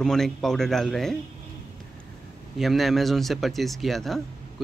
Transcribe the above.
Harmonic powder डाल रहे हैं। ये हमने अमेज़ोन से परचेज़ किया था।